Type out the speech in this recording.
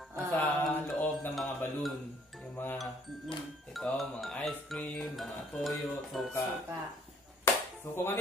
Nasa loob ng mga balloon. Yung mga ito, mga ice cream, mga toyo, soka. Suka. So kung ano